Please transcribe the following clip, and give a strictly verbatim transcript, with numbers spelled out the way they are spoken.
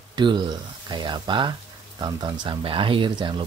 Dul. Kayak apa? Tonton sampai akhir, jangan lupa.